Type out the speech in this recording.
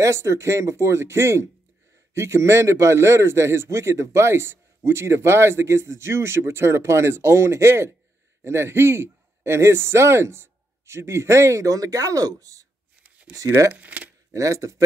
Esther came before the king, he commanded by letters that his wicked device, which he devised against the Jews, should return upon his own head, and that he and his sons should be hanged on the gallows. You see that? And that's the